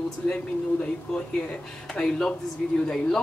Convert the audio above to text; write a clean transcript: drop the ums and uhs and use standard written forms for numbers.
To let me know that you got here, that you love this video, that you love.